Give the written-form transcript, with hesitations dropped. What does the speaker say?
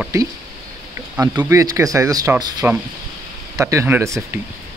And 2 BHK size starts from 1300 SFT.